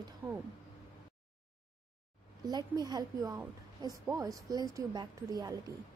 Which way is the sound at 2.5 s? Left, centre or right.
Centre.